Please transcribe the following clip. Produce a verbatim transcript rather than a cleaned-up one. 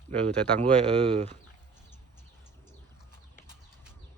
เออจ่ายตังค์ด้วยเออ